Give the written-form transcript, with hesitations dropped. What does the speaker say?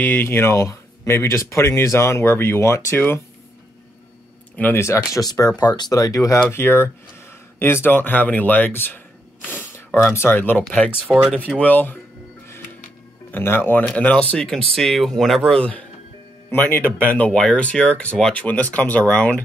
You know, maybe just putting these on wherever you want to. You know, these extra spare parts that I do have here. These don't have any legs, or I'm sorry, little pegs for it, if you will. And that one. And then also you can see whenever you might need to bend the wires here, because watch when this comes around.